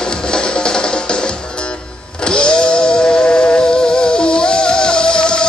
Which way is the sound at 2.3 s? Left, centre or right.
Left.